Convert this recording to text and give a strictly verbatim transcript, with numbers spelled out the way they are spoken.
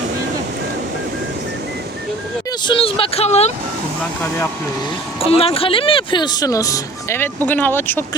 Yapıyorsunuz bakalım. Kumdan kale yapıyoruz. Kumdan kale mi yapıyorsunuz? Evet, bugün hava çok